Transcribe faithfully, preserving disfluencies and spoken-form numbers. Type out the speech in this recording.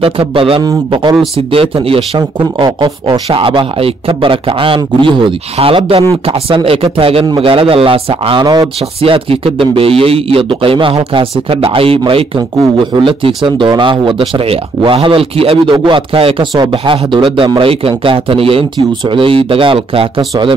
Dad ka badan boqol siddeetan iyo shan kun oo qof oo shacab ah ay ka barakacaan guryahoodii. Xaaladan kacsan ee ka taagan magaalada Laasacaanood, shakhsiyaadkii ka dambeeyey iyo duqeymaha halkaasi ka dhacay, Maraykanku wuxuu la tiigsan doonaa waddo sharci ah. Waa hadalkii abid ugu adkaa ee kasoo baxa dowladda Maraykanka tan iyo intii uu socday dagaalka ka socda.